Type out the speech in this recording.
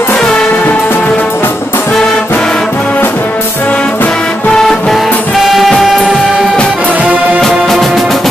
(no speech)